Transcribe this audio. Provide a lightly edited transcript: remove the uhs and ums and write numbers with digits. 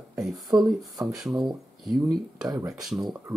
A fully functional unidirectional